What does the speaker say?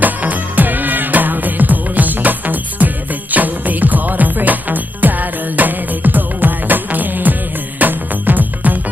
Going round in holy sheets, scared that you'll be caught a freak. Gotta let it go while you can.